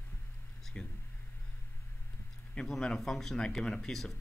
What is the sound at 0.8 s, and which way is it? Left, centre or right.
Speech, centre.